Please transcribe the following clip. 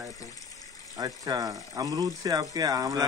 अच्छा, अमरूद से आपके आंवला।